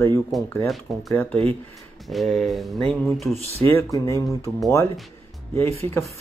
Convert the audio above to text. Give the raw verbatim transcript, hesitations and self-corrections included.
Aí o concreto, concreto aí é, nem muito seco e nem muito mole, e aí fica.